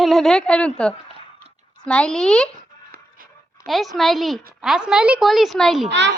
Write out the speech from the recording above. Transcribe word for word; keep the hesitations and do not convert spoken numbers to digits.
એને દેખાડું તો સ્માઈલી, એ સ્માઈલી, આ સ્માઈલી કોલી સ્માઈલી.